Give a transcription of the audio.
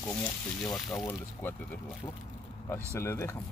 Cómo se lleva a cabo el descuate de la flor. Así se le deja.